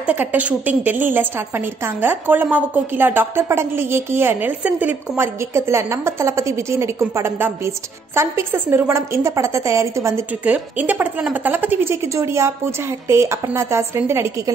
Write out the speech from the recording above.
அடுத்த கட்ட ஷூட்டிங் டெல்லியில ஸ்டார்ட் பண்ணிருக்காங்க. கோலமாவு கோகிலா, டாக்டர் படங்களை இயக்கிய நெல்சன் திலீப் குமார் இயக்கத்துல நம்ம தளபதி விஜய் நடிக்கும் படம் தான் Beast. Sun pictures நிறுவனம் இந்த படத்தை தயாரித்து வந்துட்டு இருக்கு. இந்த படத்துல நம்ம தளபதி விஜய்க்கு ஜோடியா பூஜா ஹெக்டே, அபர்ணா தாஸ் ரெண்டு நடிகைகள்.